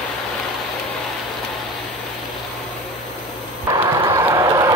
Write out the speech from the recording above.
(no speech)